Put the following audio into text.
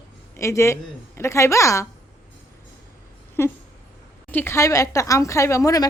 এই যে এটা খাইবা? কি খাইবা? একটা আম খাইবা? মনে।